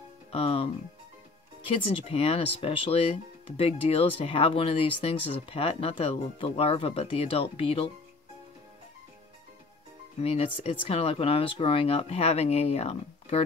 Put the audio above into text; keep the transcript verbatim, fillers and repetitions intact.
Um, kids in Japan especially, the big deal is to have one of these things as a pet. Not the, the larva, but the adult beetle. I mean, it's, it's kinda like when I was growing up, having a um, garden.